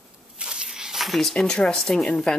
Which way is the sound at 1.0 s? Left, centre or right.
Centre.